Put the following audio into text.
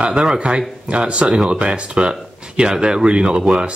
They're okay, certainly not the best, but you know, they're really not the worst.